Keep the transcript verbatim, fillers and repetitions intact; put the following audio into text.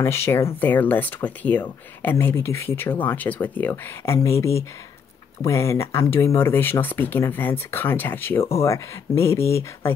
To share their list with you and maybe do future launches with you. And maybe when I'm doing motivational speaking events, contact you, or maybe like